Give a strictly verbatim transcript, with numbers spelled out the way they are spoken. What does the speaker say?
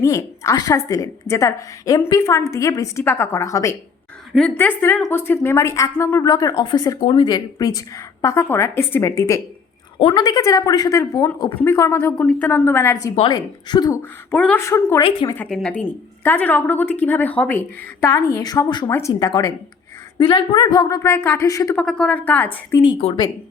নিয়ে আশ্বাস দিলেন যে তার এমপি ফান্ড দিয়ে ব্রিজটি পাকা করা হবে। নির্দেশ দিলেন উপস্থিত মেমারি এক নম্বর ব্লকের অফিসের কর্মীদের ব্রিজ পাকা করার এস্টিমেট দিতে। অন্যদিকে জেলা পরিষদের বন ও ভূমি কর্মাধ্যক্ষ নিত্যানন্দ ব্যানার্জি বলেন, শুধু পরিদর্শন করেই থেমে থাকেন না তিনি, কাজের অগ্রগতি কিভাবে হবে তা নিয়ে সমসময় চিন্তা করেন। দিলালপুরের ভগ্নপ্রায় কাঠের সেতু পাকা করার কাজ তিনিই করবেন।